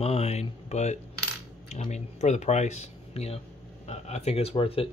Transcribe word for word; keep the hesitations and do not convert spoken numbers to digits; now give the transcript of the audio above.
Mine, but I mean, for the price, you know, I, I think it's worth it.